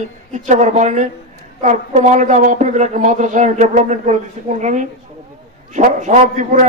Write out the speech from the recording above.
ইচ্ছা করে পারিনি। তার প্রমাণে আপনাদের একটা মাদ্রাসা আমি ডেভেলপমেন্ট করে দিচ্ছি। কোন গ্রামে? শরৎদীপুরে।